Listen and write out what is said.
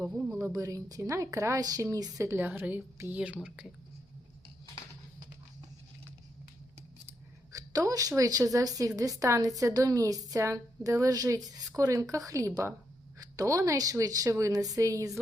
Лабіринті найкраще місце для гри в піжмурки. Хто швидше за всіх дістанеться до місця, де лежить скоринка хліба? Хто найшвидше винесе її з